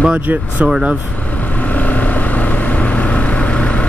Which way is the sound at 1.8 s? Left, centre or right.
Left.